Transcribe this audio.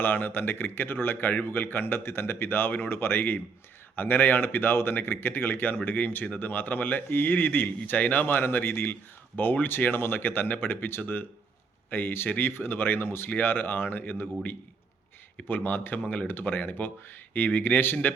ആളാണ് തന്റെ ക്രിക്കറ്റിലുള്ള കഴിവുകൾ കണ്ടെത്തി തന്റെ പിതാവിനോട് പറയുകയും അങ്ങനെയാണ് പിതാവ് തന്നെ ക്രിക്കറ്റ് കളിക്കാൻ വിടുകയും ചെയ്യുന്നത്. മാത്രമല്ല ഈ രീതിയിൽ ഈ ചൈനാമാൻ എന്ന രീതിയിൽ ബൗൾ ചെയ്യണമെന്നൊക്കെ തന്നെ പഠിപ്പിച്ചത് ഈ ഷെരീഫ് എന്ന് പറയുന്ന മുസ്ലിയാർ ആണ് എന്ന് കൂടി ഇപ്പോൾ മാധ്യമങ്ങൾ എടുത്തു പറയാണ്. ഇപ്പോൾ ഈ വിഘ്നേഷിന്റെ